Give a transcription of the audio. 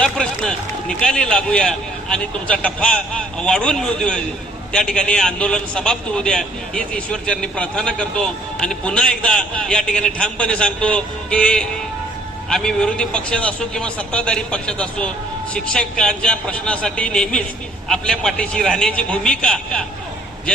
प्रश्न निकाली लागूया आणि तुमचा टप्पा वाढवून मिळू देऊया, त्या ठिकाणी आंदोलन समाप्त होऊ द्या, हीच ईश्वरचरणी प्रार्थना करतो. आणि पुन्हा एकदा या ठिकाणी ठामपणे सांगतो की आम्ही विरोधी पक्षात असो किंवा सत्ताधारी पक्षात असो, शिक्षकांच्या प्रश्नासाठी नेहमीच आपल्या पाठीशी राहण्याची भूमिका.